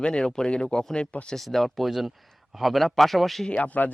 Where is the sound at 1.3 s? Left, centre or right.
Centre.